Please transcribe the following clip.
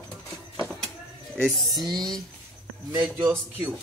A C major scale.